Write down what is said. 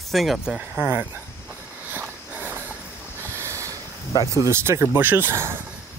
Thing up there. All right. Back through the sticker bushes.